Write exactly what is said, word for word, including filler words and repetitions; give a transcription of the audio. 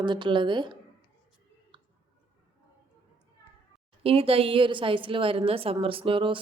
വന്നിട്ടുള്ളത്. ഇനി ഇതാ ഈ ഒരു സൈസിൽ വരുന്ന summer snow rose.